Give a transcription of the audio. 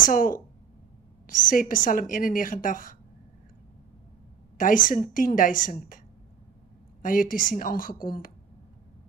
Sal, sê Psalm 91, 1000, 10.000 na jou toe sien aangekom.